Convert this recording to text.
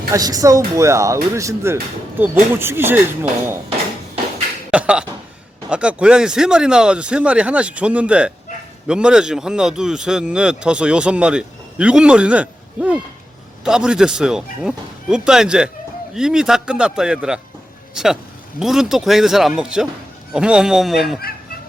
아, 식사 후 뭐야. 어르신들 또 목을 축이셔야지 뭐. 아까 고양이 세 마리 나와가지고 세 마리 하나씩 줬는데 몇 마리야 지금? 하나, 둘, 셋, 넷, 다섯, 여섯 마리, 일곱 마리네. 오, 따블이 됐어요. 응? 없다 이제. 이미 다 끝났다 얘들아. 자, 물은 또 고양이들 잘 안 먹죠? 어머 어머 어머 어머.